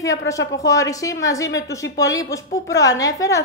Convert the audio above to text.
Προς αποχώρηση μαζί με τους υπολοίπους που προανέφερα.